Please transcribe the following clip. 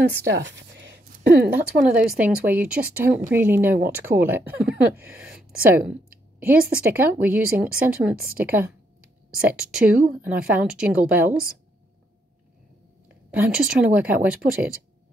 Stuff. That's one of those things where you just don't really know what to call it. So here's the sticker. We're using Sentiment Sticker Set 2, and I found Jingle Bells. But I'm just trying to work out where to put it.